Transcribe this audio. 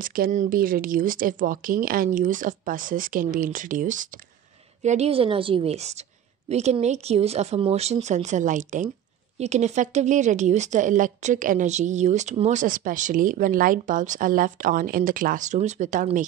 Can be reduced if walking and use of buses can be introduced. Reduce energy waste. We can make use of a motion sensor lighting. You can effectively reduce the electric energy used, most especially when light bulbs are left on in the classrooms without making